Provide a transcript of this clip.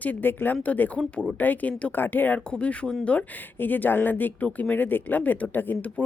দেখলাম। তো দেখুন পুরোটাই কিন্তু কাঠের আর খুবই সুন্দর। এই যে জানলা দিয়ে একটু উঁকি মেরে দেখলাম, ভেতরটা কিন্তু পুরো।